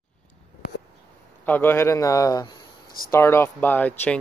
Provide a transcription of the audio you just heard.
I'll go ahead and start off by changing.